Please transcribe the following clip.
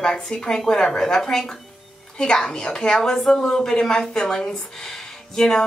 Backseat prank, whatever. That prank, he got me, okay? I was a little bit in my feelings, you know.